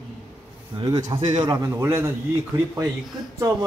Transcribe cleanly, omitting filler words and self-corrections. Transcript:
여기 자세 제어를 하면 원래는 이 그리퍼의 이 끝점을.